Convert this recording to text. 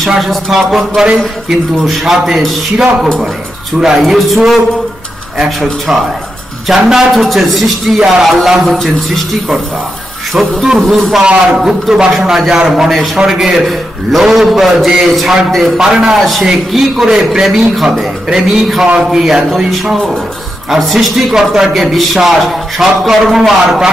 বিশ্বাস স্থাপন করে, কিন্তু সাথে শিরকও করে। সূরা ইউসুফ 106। জান্নাত হচ্ছে সৃষ্টি আর আল্লাহ হচ্ছেন সৃষ্টিকর্তা। 70 হুর পাওয়ার গুপ্ত বাসনা যার মনে, স্বর্গের লোভ যে ছাড়তে পারে না, সে কি করে প্রেমিক হবে? প্রেমিক হওয়া কি এতই সহজ? আর সৃষ্টিকর্তাকে বিশ্বাস, সৎকর্ম আর